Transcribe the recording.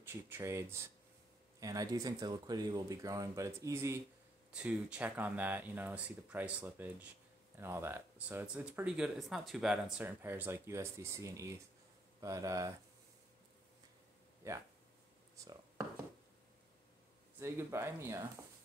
Cheap trades. And I do think the liquidity will be growing, but it's easy to check on that, you know, see the price slippage and all that. So it's pretty good. It's not too bad on certain pairs like USDC and ETH, but yeah. So say goodbye, Mia.